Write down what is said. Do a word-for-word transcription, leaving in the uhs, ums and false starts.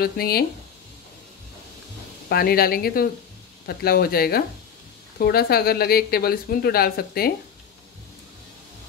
नहीं है, पानी डालेंगे तो पतला हो जाएगा। थोड़ा सा अगर लगे एक टेबल स्पून तो डाल सकते हैं।